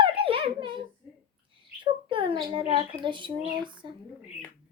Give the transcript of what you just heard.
Gördüler mi? Çok görmeler arkadaşım, neyse.